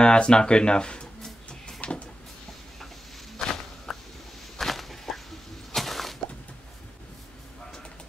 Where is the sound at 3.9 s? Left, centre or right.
Centre.